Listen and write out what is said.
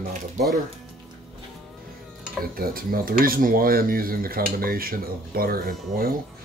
Knob of butter. Get that to melt. The reason why I'm using the combination of butter and oil